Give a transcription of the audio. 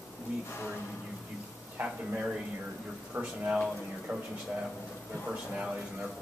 Week where you have to marry your personnel and your coaching staff, their personalities and their